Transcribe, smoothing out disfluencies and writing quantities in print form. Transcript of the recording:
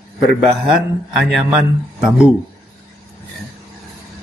Berbahan anyaman bambu.